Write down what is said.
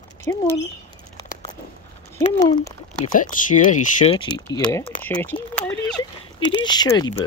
Come on. Come on. If that's shirty, yeah, shirty, oh, it is. It is shirty bird.